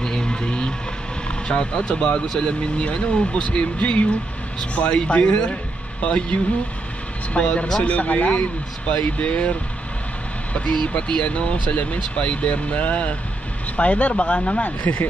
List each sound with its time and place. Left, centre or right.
0.0 s a sound: centre
1.5 s speech: left
11.0 s speech: left
14.8 s speech: left